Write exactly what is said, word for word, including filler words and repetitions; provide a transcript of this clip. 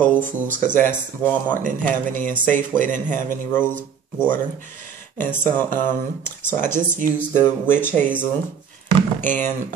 Whole Foods, because that's Walmart didn't have any and Safeway didn't have any rose water. And so, um, so I just used the witch hazel and.